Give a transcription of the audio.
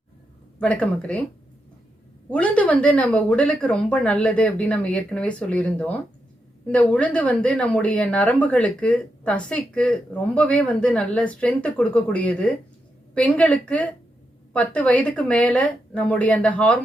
வணக்கம் மக்களே. உளுந்து வந்து நம்ம உடலுக்கு ரொம்ப நல்லது அப்படின்னு நம்ம ஏற்கனவே சொல்லியிருந்தோம். இந்த உளுந்து வந்து நம்முடைய நரம்புகளுக்கு, தசைக்கு ரொம்பவே வந்து நல்ல ஸ்ட்ரென்த்து கொடுக்கக்கூடியது. பெண்களுக்கு 10 வயதுக்கு மேலே நம்முடைய அந்த ஹார்மோன்